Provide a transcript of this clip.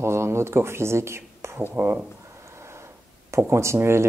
Dans un autre corps physique pour continuer.